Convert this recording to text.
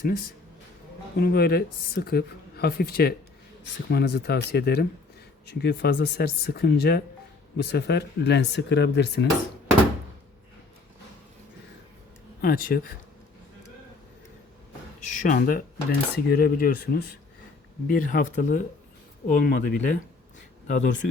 Bunu böyle sıkıp hafifçe sıkmanızı tavsiye ederim. Çünkü fazla sert sıkınca bu sefer lensi kırabilirsiniz. Açıp şu anda lensi görebiliyorsunuz. Bir haftalı olmadı bile. Daha doğrusu.